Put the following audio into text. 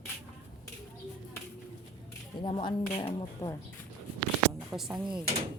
Di na mo under ang motor. Oh, nako sangig.